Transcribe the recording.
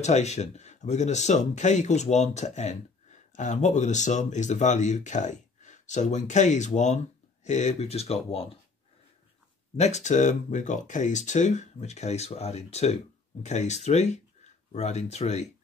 Notation, and we're going to sum k equals 1 to n, and what we're going to sum is the value k. So when k is 1, here we've just got 1. Next term we've got k is 2, in which case we're adding 2. And k is 3, we're adding 3.